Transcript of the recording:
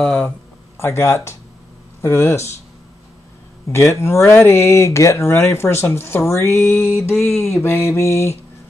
I got, look at this. Getting ready for some 3D, baby.